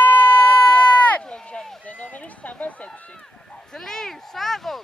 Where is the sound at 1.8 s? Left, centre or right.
Left.